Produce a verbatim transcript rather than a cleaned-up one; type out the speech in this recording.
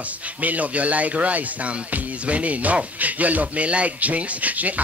Me love you like rice and peas when enough. You love me like drinks. She.